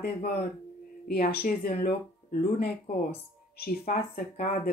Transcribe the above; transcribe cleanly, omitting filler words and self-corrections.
Adevăr, îi așezi în loc lunecos și faci să cadă.